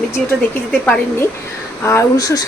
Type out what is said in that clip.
স্বামীজি ওটা দেখে যেতে পারেননি। আর 1900।